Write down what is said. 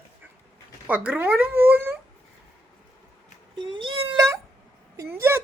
പക്രുമോനും പോകുന്നു. ഇങ്കിയില്ല, ഇങ്കി.